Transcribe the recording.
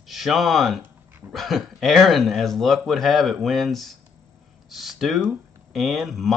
Sean, Aaron, as luck would have it, wins Stu and